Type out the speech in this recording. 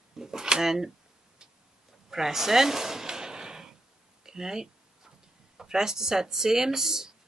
Then press in. Okay, press to set the seams.